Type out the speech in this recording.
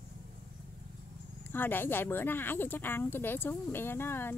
Thôi để vài bữa nó hái cho chắc ăn, chứ để xuống nó.